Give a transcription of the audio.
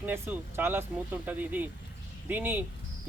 చాలా స్మూత్ ఉంటుంది. ఇది దీన్ని.